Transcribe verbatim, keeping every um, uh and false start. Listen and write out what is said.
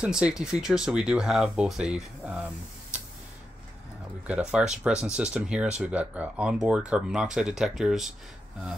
And safety features, so we do have both a, um, uh, we've got a fire suppressant system here, so we've got uh, onboard carbon monoxide detectors, uh,